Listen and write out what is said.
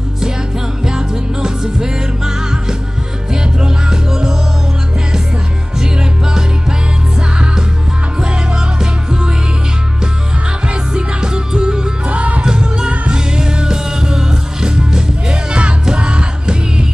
Sia cambiato e non si ferma. Dietro l'angolo la testa gira e poi ripensa a quelle volte in cui avresti dato tutto e nulla più. E la tua vita.